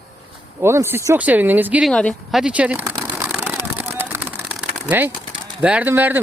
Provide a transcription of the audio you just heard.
Oğlum siz çok sevindiniz. Girin hadi. Hadi içeri. Ne? Verdim verdim.